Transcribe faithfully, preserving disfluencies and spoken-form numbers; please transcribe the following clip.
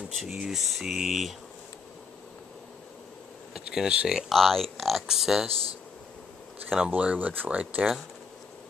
Until you see, it's gonna say iAccess. It's kinda blurry, but it's right there.